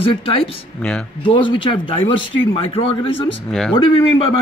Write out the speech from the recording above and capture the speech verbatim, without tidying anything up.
Types, Yeah. those which have diversity in microorganisms. Yeah. What do we mean by